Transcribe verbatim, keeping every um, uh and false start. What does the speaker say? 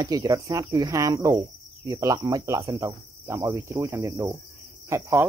ជាចរិតស្ងាត់គឺហាមដូរវាប្រឡាក់មិនប្រឡាក់សិនទៅចាំឲ្យវាជ្រួលចាំយើងដូរហេតុផល។